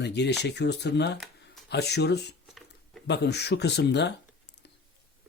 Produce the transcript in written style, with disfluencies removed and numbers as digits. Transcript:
Geriye çekiyoruz tırnağı. Açıyoruz. Bakın şu kısımda.